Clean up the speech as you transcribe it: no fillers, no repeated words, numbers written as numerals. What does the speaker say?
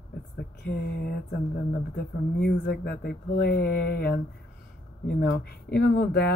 It's the kids and then the different music that they play, and you know, even though Dad